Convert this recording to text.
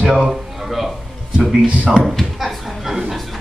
Yourself to be something.